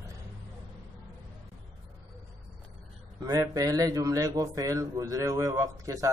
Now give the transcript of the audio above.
मैं पहले जुमले को फ़ेल गुजरे हुए वक्त के साथ।